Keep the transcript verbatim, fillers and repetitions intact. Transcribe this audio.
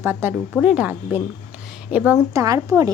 পাতার উপরে রাখবেন এবং তারপরে।